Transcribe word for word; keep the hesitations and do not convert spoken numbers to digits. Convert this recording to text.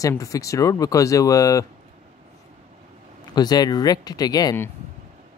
Them to fix the road because they were because they had wrecked it again.